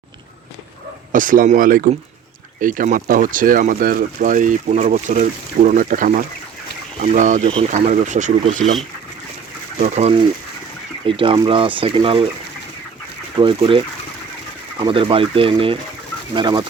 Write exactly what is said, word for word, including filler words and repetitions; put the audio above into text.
আসসালামু আলাইকুম। এই খামারটা হচ্ছে আমাদের প্রায় পনেরো বছরের পুরনো একটা খামার। আমরা যখন খামার ব্যবসা শুরু করছিলাম তখন এটা আমরা সেকেন্ড ক্রয় করে আমাদের বাড়িতে এনে মেরামত।